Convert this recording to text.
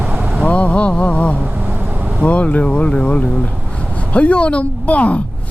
ಹಾಂ ಹಾಂ ಹಾಂ ಹಾಂ, ಓಲ್ರಿ ಓಲ್ರಿ ಓಲ್ರಿ ಓಲ್ರಿ. ಅಯ್ಯೋ ನಮ್ಮ.